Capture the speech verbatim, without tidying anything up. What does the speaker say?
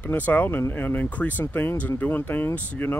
This out and, and increasing things and doing things, you know.